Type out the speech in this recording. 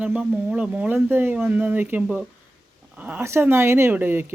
മോളെന്താ വന്നെന്ന് ചോദിക്കുമ്പോൾ അച്ഛാ നയന എവിടെ ചോദിക്കും.